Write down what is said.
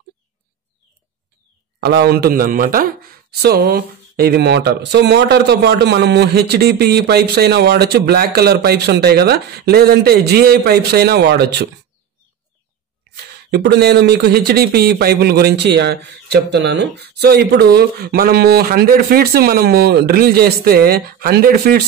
అలా ఉంటుందన్నమాట. సో ఇది మోటార్. సో మోటార్తో పాటు మనము HDPE pipes అయినా వాడచ్చు, black colour pipes ఉంటాయి కదా, లేదంటే GI pipes అయినా వాడచ్చు. ఇప్పుడు నేను మీకు HDPE పైపుల గురించి చెప్తున్నాను. సో ఇప్పుడు మనము 100 ఫీట్స్ మనము డ్రిల్ చేస్తే 100 ఫీట్స్.